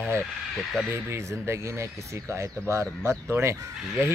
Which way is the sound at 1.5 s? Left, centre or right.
Right.